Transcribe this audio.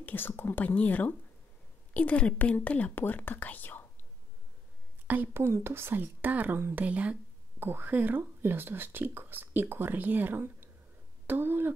Que su compañero y de repente la puerta cayó. Al punto saltaron del agujero los dos chicos y corrieron todo lo